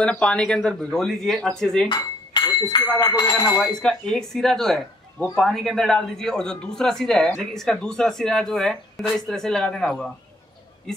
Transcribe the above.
पानी के अंदर भिगो लीजिए अच्छे से। और उसके बाद आपको क्या करना होगा, इसका एक सिरा जो है वो पानी के अंदर डाल दीजिए और जो दूसरा सिरा है, देखिए इसका दूसरा सिरा जो है अंदर इस तरह से लगा देना होगा। इस